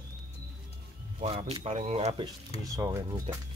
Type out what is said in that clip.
Wah, apik, paling apik desa kene.